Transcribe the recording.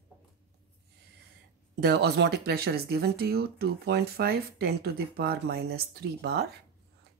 The osmotic pressure is given to you, 2.5 10 to the power minus 3 bar.